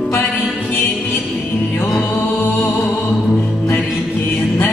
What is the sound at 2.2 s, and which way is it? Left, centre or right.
Music, left.